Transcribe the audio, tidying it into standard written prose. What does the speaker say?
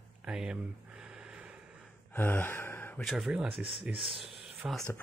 AM, which I've realised is fast.